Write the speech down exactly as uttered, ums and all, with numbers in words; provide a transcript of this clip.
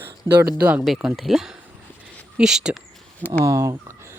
ದೊಡ್ಡದು ಆಗಬೇಕು ಅಂತಿಲ್ಲ. ಇಷ್ಟು.